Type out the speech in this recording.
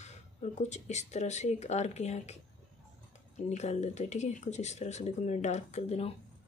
और कुछ इस तरह से एक आर्क यहाँ निकाल देते हैं, ठीक है। कुछ इस तरह से देखो मैं डार्क कर दे रहा हूँ।